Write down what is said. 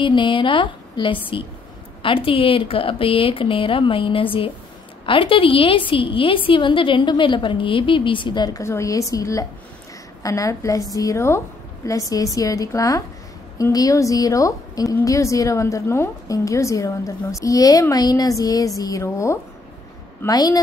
நேராக plus C. அடுத்து ஏ இருக்குது, அப்போ ஏக்கு நேராக மைனஸ் ஏ. அடுத்தது ஏசி. ஏசி வந்து ரெண்டுமே இல்லை பாருங்கள், ஏபி பிசி தான் இருக்குது. ஸோ ஏசி இல்லை, அதனால் +0 ப்ளஸ் ஏசி எழுதிக்கலாம். இங்கேயும் 0, இங்கேயும் 0 வந்துடணும், இங்கேயும் 0 வந்துடணும். A minus A 0 minus.